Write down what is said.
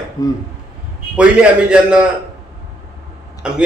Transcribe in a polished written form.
पयलीं आमी जेन्ना आमगे.